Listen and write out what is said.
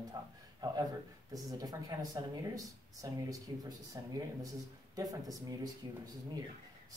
Top. However, this is a different kind of centimeters, centimeters cubed versus centimeter, and this is different, this meters cubed versus meter.